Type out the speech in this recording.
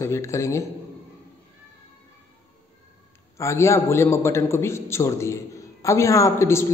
Wait करेंगे, आ गया। Volume up button को भी छोड़ दिए। अब यहाँ आपके डिस्प्ले।